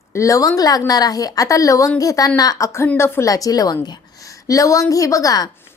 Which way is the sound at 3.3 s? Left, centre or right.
Left.